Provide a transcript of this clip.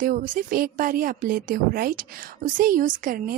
हो, सिर्फ एक बार ही आप लेते हो, राइट? उसे यूज़ करने।